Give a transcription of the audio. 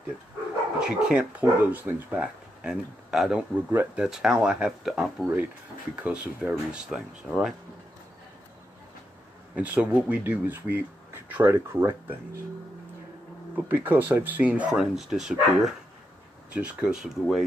But you can't pull those things back. And I don't regret. That's how I have to operate because of various things, all right? And so what we do is we try to correct things. But because I've seen friends disappear, just because of the way